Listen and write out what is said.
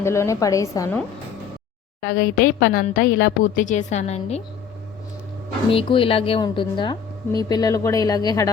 అందులోనే పడేసాను. అలాగైతే పనంతా ఇలా పూర్తి చేశానండి. మీకు ఇలాగే ఉంటుందా? మీ పిల్లలు కూడా ఇలాగే?